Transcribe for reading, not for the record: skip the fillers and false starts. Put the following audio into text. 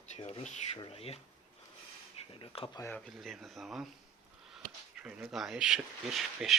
Kapatıyoruz şurayı. Şöyle kapayabildiğimiz zaman şöyle gayet şık bir 5.